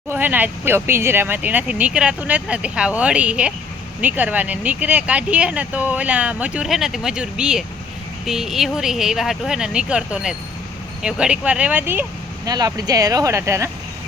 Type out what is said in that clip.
હે ને આજ પિંજરામાં તેનાથી નીકળાતું નથી ને, હા વળી હે નીકળવાને નીકળે કાઢીએ ને તો ઓલા મજૂર હે ને તે મજૂર બીએ તી ઈ હુરી હે એવા હાટું હે ને નીકળતો નથી. એવું ઘડીક વાર રહેવા દઈએ. નાલો આપણે જાય રહોડા ટાણા.